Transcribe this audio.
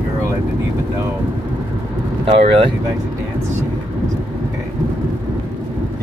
Girl I didn't even know. Oh, really? She likes to dance. She was okay.